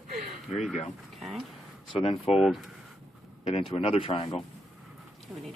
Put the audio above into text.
There you go. Okay. So then fold it into another triangle. We need